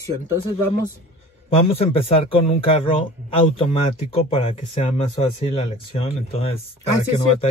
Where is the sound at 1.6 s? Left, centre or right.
Left.